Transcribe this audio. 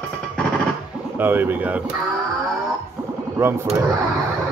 Oh, here we go. Run for it.